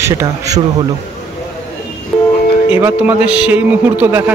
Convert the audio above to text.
সেটা শুরু হলো। এবার তোমাদের সেই মুহূর্ত দেখা।